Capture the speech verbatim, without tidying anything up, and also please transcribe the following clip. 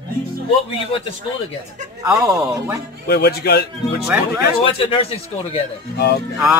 Well, we went to school together. Oh, what? Wait, what'd you go? Which school did you guys We went to nursing school together. Oh, okay.